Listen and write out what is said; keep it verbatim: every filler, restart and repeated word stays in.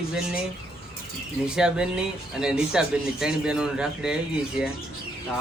બેનની, નિશાબેનની અને નીતાબેનની ત્રણ બહેનોની રાખડી આવી ગઈ છે. તો.